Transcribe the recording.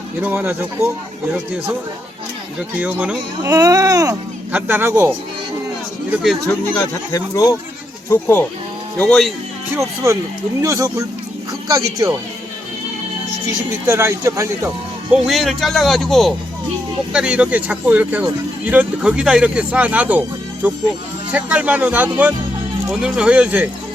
이놈 하나 줬고 이렇게 해서 이렇게 하면은 간단하고 이렇게 정리가 다 됨으로 좋고, 요거 필요 없으면 음료수 큰 깍 있죠. 20리터나 1.8리터 그 위에를 잘라가지고 꼭다리 이렇게 잡고 이렇게 하고 이런 거기다 이렇게 쌓아놔도 좋고, 색깔만으로 놔두면 오늘은 허연색.